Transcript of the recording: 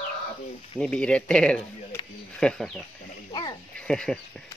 Ni big reptile.